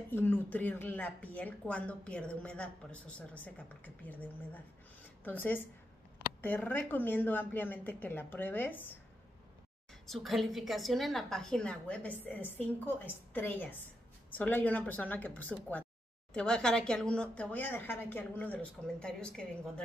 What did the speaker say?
Y nutrir la piel cuando pierde humedad, por eso se reseca, porque pierde humedad. Entonces, te recomiendo ampliamente que la pruebes. Su calificación en la página web es 5 estrellas. Solo hay una persona que puso 4. Te voy a dejar aquí algunos de los comentarios que encontré.